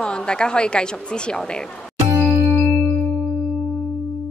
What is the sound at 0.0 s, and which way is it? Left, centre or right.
Speech, left.